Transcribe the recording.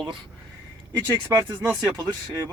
Olur. İç ekspertiz nasıl yapılır?